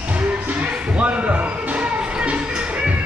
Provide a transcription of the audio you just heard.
One down.